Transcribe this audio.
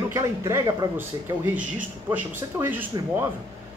Que ela entrega para você, que é o registro. Poxa, você tem o registro do imóvel,